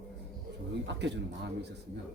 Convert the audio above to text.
조용히 아껴주는 마음이 있었으면.